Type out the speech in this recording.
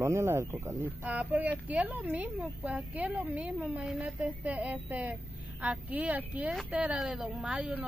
Colonia la del Cocalito. Ah, porque aquí es lo mismo, pues aquí es lo mismo, imagínate, aquí era de Don Mario, no.